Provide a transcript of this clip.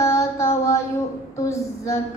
ويؤتوا الزكاة.